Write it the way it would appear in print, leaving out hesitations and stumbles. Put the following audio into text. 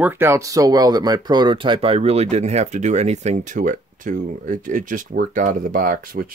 Worked out so well that my prototype, I really didn't have to do anything to it. It just worked out of the box, which